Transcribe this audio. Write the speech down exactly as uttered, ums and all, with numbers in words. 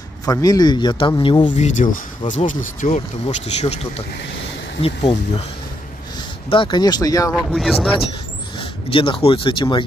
Фамилию я там не увидел. Возможно, стерто, может, еще что-то. Не помню. Да, конечно, я могу не знать, где находятся эти могилы.